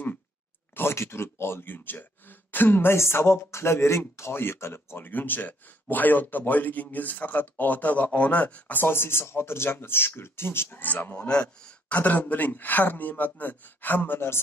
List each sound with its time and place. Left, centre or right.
0.7 s speech: left
11.2 s speech: centre; by 14.4 s left